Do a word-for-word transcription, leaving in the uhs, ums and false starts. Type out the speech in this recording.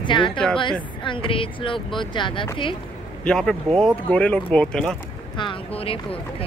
जहाँ तो बस अंग्रेज लोग बहुत ज्यादा थे। यहाँ पे बहुत गोरे लोग बहुत थे ना। हाँ, गोरे बहुत थे।